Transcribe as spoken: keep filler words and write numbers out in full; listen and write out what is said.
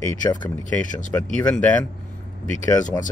H F communications. But even then, because once